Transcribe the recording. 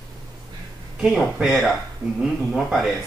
Quem opera o mundo não aparece.